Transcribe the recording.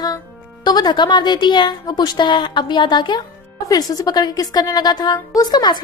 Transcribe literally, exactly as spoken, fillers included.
तो वो धक्का मार देती है। वो पूछता है, अब याद आ गया? और फिर से उसे पकड़ के किस करने लगा था। वो उसका मास्क।